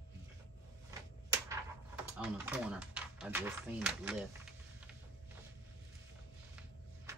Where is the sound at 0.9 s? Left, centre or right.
Centre.